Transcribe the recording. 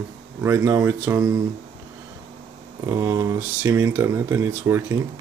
Right now it's on SIM internet and it's working.